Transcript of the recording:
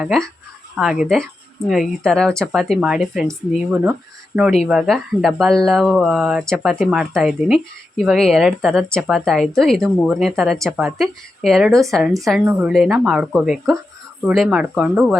ಆಗಿದೆ. ಈ ಥರ ಚಪಾತಿ ಮಾಡಿ ಫ್ರೆಂಡ್ಸ್ ನೀವು. ನೋಡಿ, ಇವಾಗ ಡಬಲ್ ಚಪಾತಿ ಮಾಡ್ತಾಯಿದ್ದೀನಿ. ಇವಾಗ ಎರಡು ಥರದ ಚಪಾತಿ ಆಯಿತು. ಇದು ಮೂರನೇ ಥರದ ಚಪಾತಿ. ಎರಡು ಸಣ್ಣ ಸಣ್ಣ ಹುರುಳಿನ ಮಾಡ್ಕೋಬೇಕು. ಹುರುಳಿ ಮಾಡಿಕೊಂಡು.